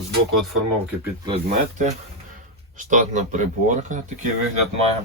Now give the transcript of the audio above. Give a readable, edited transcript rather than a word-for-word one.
З боку отформовки під предмети. Штатна приборка, такий вигляд має.